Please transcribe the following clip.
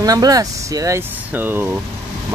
16 ya guys. So.